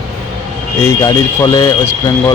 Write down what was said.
এই গাড়ির ফলে ওয়েস্ট বেঙ্গল।